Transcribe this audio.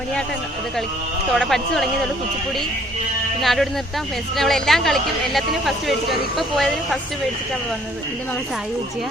മോഹിനിയാട്ടം ഇത് കളി പഠിച്ചു തുടങ്ങിയതുള്ളൂ. കുച്ചിപ്പുടി, നാടോടി നൃത്തം, ഫസ്റ്റ് നമ്മളെല്ലാം കളിക്കും. എല്ലാത്തിനും ഫസ്റ്റ് മേടിച്ചിട്ട് വന്നു. ഇപ്പോൾ പോയതിനും ഫസ്റ്റ് മേടിച്ചിട്ടാണ് വന്നത്. എന്റെ മകൾ സായി വിജയ.